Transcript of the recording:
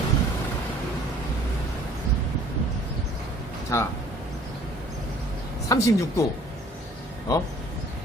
자, 36도. 어?